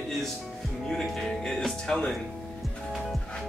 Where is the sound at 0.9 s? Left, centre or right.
Centre.